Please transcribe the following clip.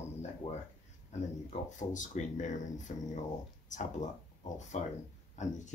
On the network, and then you've got full screen mirroring from your tablet or phone, and you